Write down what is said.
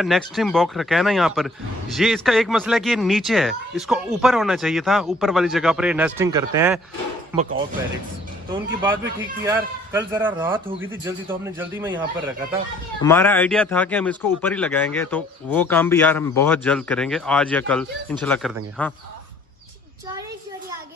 Nesting box रखा है ना यहाँ पर, ये इसका एक मसला है कि ये नीचे है, इसको ऊपर होना चाहिए था। ऊपर वाली जगह पर ये नेस्टिंग करते हैं मकाओ पैरेट्स। तो उनकी बात भी ठीक थी यार, कल जरा रात हो गई थी जल्दी, तो हमने जल्दी में यहाँ पर रखा था। हमारा आइडिया था कि हम इसको ऊपर ही लगाएंगे, तो वो काम भी यार हम बहुत जल्द करेंगे, आज या कल इंशाल्लाह कर देंगे। हाँ। चोरी चोरी।